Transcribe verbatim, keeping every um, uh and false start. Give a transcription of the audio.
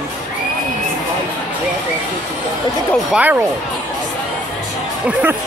It could go viral.